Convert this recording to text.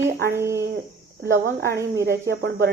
आणि लवंग आणि मिऱ्याची आपण बरणी.